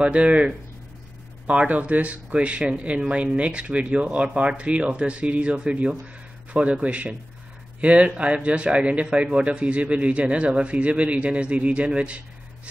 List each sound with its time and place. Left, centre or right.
0.0 s speech: right
1.5 s speech: right